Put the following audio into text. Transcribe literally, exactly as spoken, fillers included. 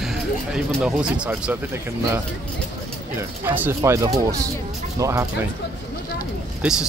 Even the horsey types, I think they can, uh, you know, pacify the horse. Not happening. This is.